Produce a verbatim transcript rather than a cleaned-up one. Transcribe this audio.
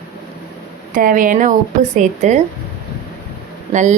தேவையான உப்பு சேர்த்து நல்லா.